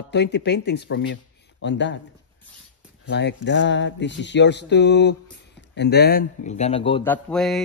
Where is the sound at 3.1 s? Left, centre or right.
Left.